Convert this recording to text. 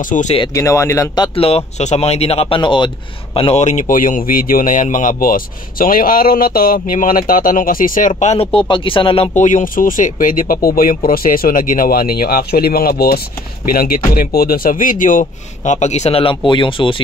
Susi at ginawa nilang tatlo. So sa mga hindi nakapanood, panoorin niyo po yung video na yan, mga boss. So ngayong araw na to, may mga nagtatanong kasi, "Sir, paano po pag isa na lang po yung susi? Pwede pa po ba yung proseso na ginawa ninyo?" Actually, mga boss, binanggit ko rin po dun sa video, kapag isa na lang po yung susi.